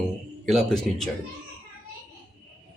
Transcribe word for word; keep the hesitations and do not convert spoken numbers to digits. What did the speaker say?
ఇలా ప్రశ్నించాడు.